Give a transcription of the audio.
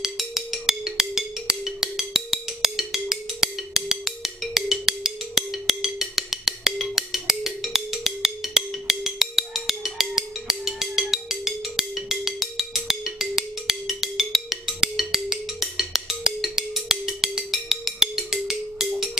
(no speech)